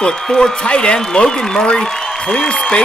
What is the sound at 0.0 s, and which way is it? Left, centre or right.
Speech, centre.